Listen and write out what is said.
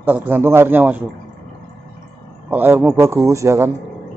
Tergantung airnya Mas Bro. Kalau airmu bagus ya kan,